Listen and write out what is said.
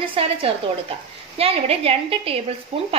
പഞ്ചസാര ചേർത്ത് കൊടുക്കാം. ഞാനിവിടെ 2 ടേബിൾ സ്പൂൺ.